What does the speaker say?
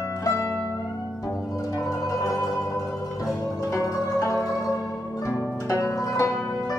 (no speech)